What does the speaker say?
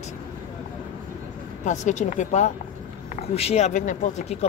Parce que tu ne peux pas coucher avec n'importe qui comme